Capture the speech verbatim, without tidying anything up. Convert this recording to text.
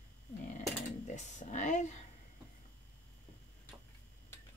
And this side.